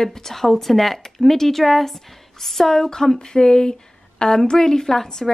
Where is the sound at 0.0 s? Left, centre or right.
Centre.